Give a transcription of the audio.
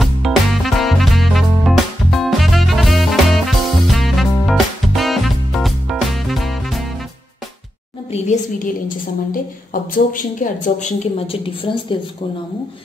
Previous వీడియోలో ఏం చేసామంటే అబ్జార్ప్షన్కి అడ్సార్ప్షన్కి మధ్య డిఫరెన్స్ తెలుసుకున్నాము.